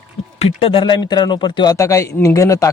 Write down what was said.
Fit धरलाय मित्रांनो, पर तो आता काय निघणं.